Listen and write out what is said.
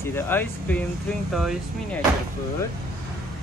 See the ice cream, Twin Toys, miniature food.